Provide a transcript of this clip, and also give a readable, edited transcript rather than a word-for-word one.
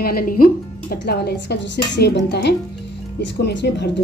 वाला ली हूँ, पतला वाला, इसका जिससे सेव बनता है, इसको मैं इसमें भर दूँ।